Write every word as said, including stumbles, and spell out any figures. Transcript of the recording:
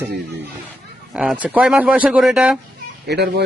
জি জি জি। আচ্ছা, কয় মাস বয়সের গরু এটা? এটার বয়স।